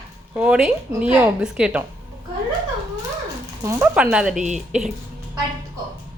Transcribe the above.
Coding நீயும் பிஸ்கெட்டும் ரொம்ப பண்ணாதடி. படுத்துக்கோ.